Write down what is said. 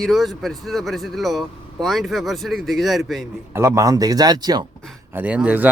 ఈరోజు ప్రస్తుత పరిస్థితుల్లో 0.5%కి దిగజారిపోయింది. అలా మనం దిగజార్చాం, అదేం.